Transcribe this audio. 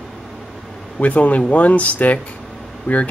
With only one stick, we are